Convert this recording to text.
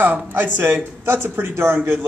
I'd say that's a pretty darn good